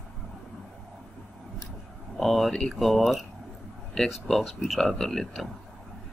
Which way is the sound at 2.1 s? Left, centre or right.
Centre.